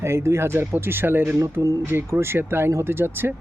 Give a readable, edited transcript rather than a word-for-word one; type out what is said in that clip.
এই 2025 সালের নতুন যে ক্রোয়েশিয়াতে আইন হতে যাচ্ছে।